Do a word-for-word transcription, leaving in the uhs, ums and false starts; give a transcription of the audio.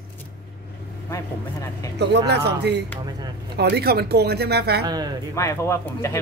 ไม่ผมไม่ถนัดแข่ง ตกรอบแรกสองที อ๋อไม่ถนัดแข่ง อ๋อที่เขามันโกงกันใช่ไหมแฟรงค์ เออ ไม่เพราะว่าผมจะให้